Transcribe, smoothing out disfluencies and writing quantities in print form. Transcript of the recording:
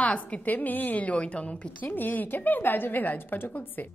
E ter milho, ou então num piquenique. É verdade, pode acontecer.